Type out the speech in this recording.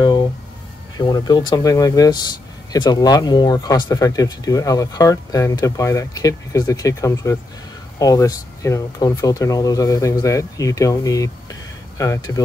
So if you want to build something like this, it's a lot more cost effective to do it a la carte than to buy that kit, because the kit comes with all this, you know, cone filter and all those other things that you don't need to build.